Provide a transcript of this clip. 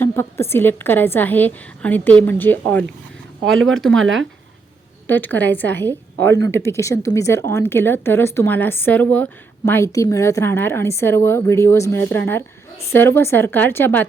फक्त सिलेक्ट करायचं आहे आणि ते म्हणजे ऑल. ऑलवर तुम्हाला टच करायचं आहे. ऑल नोटिफिकेशन तुम्ही जर ऑन केलं तरच तुम्हाला सर्व माहिती मिळत राहणार आणि सर्व व्हिडिओज मिळत राहणार. सर्व सरकारच्या बातम्या.